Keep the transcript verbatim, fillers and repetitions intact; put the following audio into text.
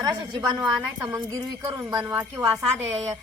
रशाची बनवा, नाही तर मग गिरवी करून बनवा किंवा साध्या.